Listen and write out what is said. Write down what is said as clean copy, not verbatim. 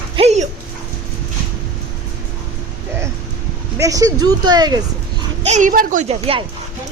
হেই, বেশি জুত হয়ে গেছে। এইবার কই যাবি? আয়।